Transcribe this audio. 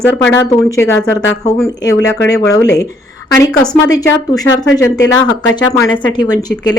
गाजरपाडा 2चे गाजर दाखवून येवल्याकडे वळवले आणि कसमादेच्या तुषार्थ जनतेला हक्काच्या पाण्यासाठी वंचित केले.